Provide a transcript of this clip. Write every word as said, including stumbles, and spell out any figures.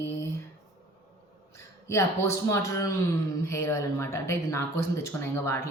Yeah, post mortem hair oil అనమాట. అంటే ఇది నా కోసం తెచ్చుకున్నా, ఇంకా వాడలేదు.